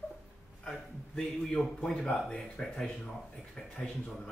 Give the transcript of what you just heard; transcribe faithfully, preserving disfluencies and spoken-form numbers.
Uh, the, your point about the expectation on, expectations on the